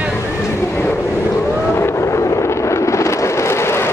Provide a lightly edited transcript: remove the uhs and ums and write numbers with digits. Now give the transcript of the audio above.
(no speech)